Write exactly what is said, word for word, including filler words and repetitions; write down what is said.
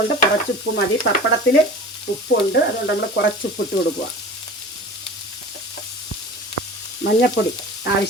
കൊണ്ട് കുറച്ച് ഉപ്പ് മതി. പപ്പടത്തിൽ ഉപ്പുണ്ട്, അതുകൊണ്ട് നമ്മൾ കുറച്ച് ഉപ്പിട്ട് കൊടുക്കുക. മഞ്ഞൾപ്പൊടി ആവശ്യം.